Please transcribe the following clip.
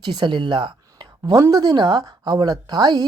ಇಚ್ಛಿಸಲಿಲ್ಲ. ಒಂದು ದಿನ ಅವಳ ತಾಯಿ.